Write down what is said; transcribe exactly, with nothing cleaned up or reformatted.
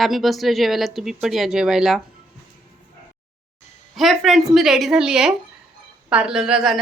आम्ही बसलो जेवायला, तुम्ही पण या जेवायला. हे फ्रेंड्स, मी रेडी झाली आहे पार्लरला जाण्या.